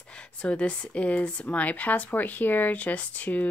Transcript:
So this is my passport here, just to